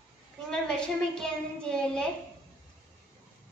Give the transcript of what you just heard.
നിങ്ങൾ വിഷമിക്കുകയൊന്നും ചെയ്യല്ലേ.